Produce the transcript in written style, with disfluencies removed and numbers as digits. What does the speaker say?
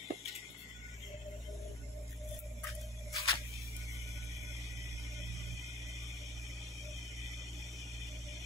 (no speech)